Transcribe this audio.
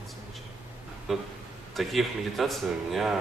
Но таких медитаций у меня.